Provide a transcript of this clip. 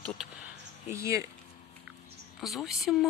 Тут є зовсім.